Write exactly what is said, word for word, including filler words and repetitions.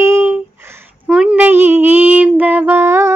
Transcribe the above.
உன்னை ஏந்தவா.